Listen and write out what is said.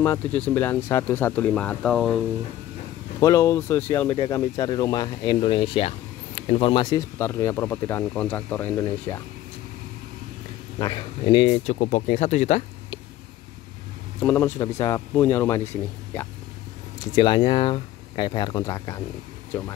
579115 atau follow sosial media kami Cari Rumah Indonesia. Informasi seputar dunia properti dan kontraktor Indonesia. Nah, ini cukup booking 1 juta. Teman-teman sudah bisa punya rumah di sini ya. Cicilannya kayak bayar kontrakan, cuman.